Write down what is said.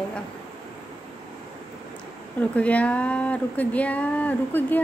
रुक गया, रुक गया, रुक गया।